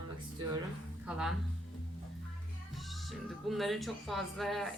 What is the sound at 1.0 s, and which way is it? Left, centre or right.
Speech, centre.